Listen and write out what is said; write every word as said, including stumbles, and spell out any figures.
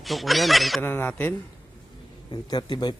Ito kuya, nakita na natin. Yung thirty by